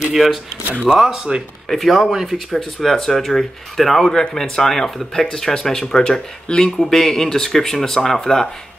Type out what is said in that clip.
Videos. And lastly, if you are wanting to fix pectus without surgery, then I would recommend signing up for the Pectus Transformation Project. Link will be in description to sign up for that.